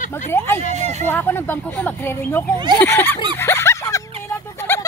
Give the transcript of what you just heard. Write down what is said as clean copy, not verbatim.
Ay, kukuha ko ng bangko ko, magre-renew ko. Tangina, doon kami.